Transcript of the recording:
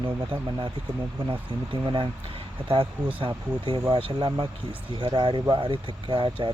Modamānā abhikkāmuṃ bhikkhūnaṃ samitiṃ vanaṃ. Athāgū sahabhū devā jalamaggisikhāriva, ariṭṭhakā ca